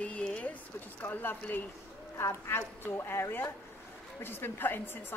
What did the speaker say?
Years, which has got a lovely outdoor area, which has been put in since